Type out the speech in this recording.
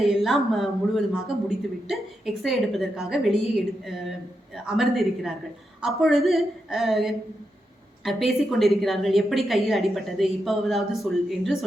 எல்லாம் முழுவதுமாக முடித்துவிட்டு எக்ஸ்ரே எடுப்பதற்காக வெளியே அமர்ந்து இருக்கிறார்கள். அப்பொழுது பேசிக்கொண்டிருக்கிறார்கள், எப்படி கையில் அடிபட்டது, இப்போதாவது சொல் என்று.